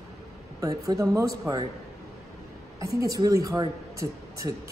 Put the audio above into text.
But for the most part, I think it's really hard to